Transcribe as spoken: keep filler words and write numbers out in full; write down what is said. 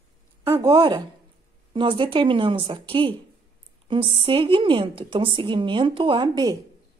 Agora, nós determinamos aqui um segmento. Então, segmento A B.